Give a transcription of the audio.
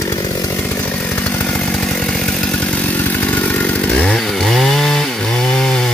(no speech)